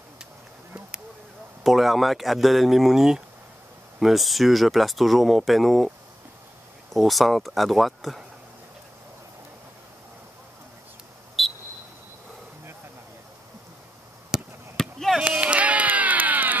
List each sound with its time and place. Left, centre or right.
1.6 s speech: centre
11.4 s cricket: centre
14.3 s basketball bounce: centre
14.8 s chop: centre
15.2 s a sound: centre